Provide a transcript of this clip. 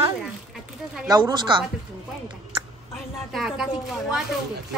Aquí está saliendo La Urusca. 4.50. O sea, casi 4.